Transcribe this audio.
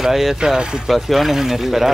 Trae esas situaciones inesperadas.